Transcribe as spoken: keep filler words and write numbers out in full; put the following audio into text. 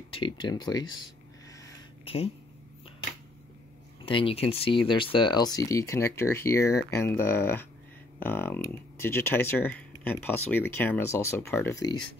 Taped in place. Okay. Then you can see there's the L C D connector here and the um, digitizer, and possibly the camera is also part of these.